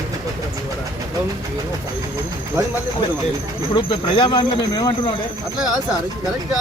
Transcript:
పత్రం ఇవ్వడానికి మీరు ఒక ఐదుగురు 10 మంది పోతాం. ఇప్పుడు ప్రజావాణిలో మేము ఏమంటున్నాం అంటే అట్లా కాదు సార్, కరెక్ట్.